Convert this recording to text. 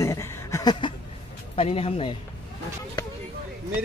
Pani ne ham nai.